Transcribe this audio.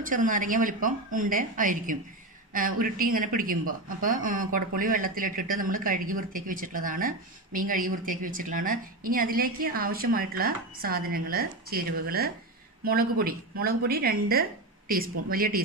ചെറുനാരങ്ങ വലിപ്പം ഉണ്ട ആയിരിക്കും ഉരുട്ടി ഇങ്ങനെ പിടിക്കുമ്പോൾ. അപ്പോൾ കുടപ്പുളി വെള്ളത്തിലിട്ടിട്ട് നമ്മൾ കഴുകി വൃത്തിയാക്കി വെച്ചിട്ടുള്ളതാണ്. മീൻ കഴുകി വൃത്തിയാക്കി വെച്ചിട്ടുള്ളതാണ്. ഇനി അതിലേക്ക് ആവശ്യമായിട്ടുള്ള സാധനങ്ങൾ, ചേരുവകൾ: മുളക് പൊടി 2 ടീസ്പൂൺ, വലിയ.